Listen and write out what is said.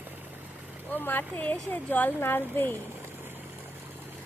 ও মাঠে এসে জল নাড়বেই।